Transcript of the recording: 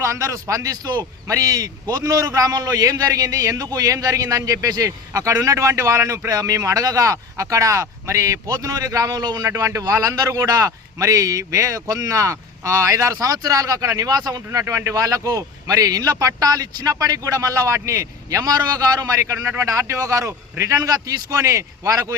అందరూ స్పందిస్తూ మరి పోతునూరు గ్రామంలో ఏం జరిగింది, ఎందుకు ఏం జరిగిందని చెప్పేసి అక్కడ ఉన్నటువంటి వాళ్ళను మేము అడగగా అక్కడ మరి పోతునూరు గ్రామంలో ఉన్నటువంటి వాళ్ళందరూ కూడా మరి కొన్న 5-6 సంవత్సరాలుగా అక్కడ నివాసం ఉంటున్నటువంటి వాళ్లకు మరి ఇండ్ల పట్టాలు ఇచ్చినప్పటికీ కూడా మళ్ళీ వాటిని ఎంఆర్ఓ గారు మరి ఇక్కడ ఉన్నటువంటి ఆర్డీఓ గారు రిటర్న్గా తీసుకొని వారికి.